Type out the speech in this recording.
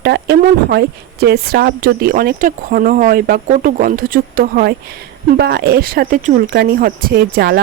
এমন হয় যে স্রাব যদি অনেকটা ঘন হয় বা কটু গন্ধযুক্ত হয় বা এর সাথে চুলকানি হচ্ছে, জ্বালা।